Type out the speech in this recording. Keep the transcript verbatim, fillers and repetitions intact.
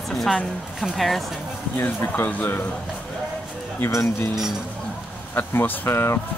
It's a Yes. fun comparison. Yes, because uh, even the atmosphere.